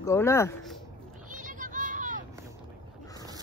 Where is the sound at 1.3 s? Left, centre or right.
Right.